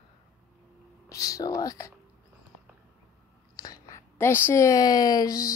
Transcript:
So look. This is